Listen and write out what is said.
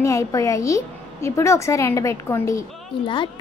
అయిపోయాయి. ఇప్పుడు ఒకసారి ఎండబెట్టుకోండి. ఇలా.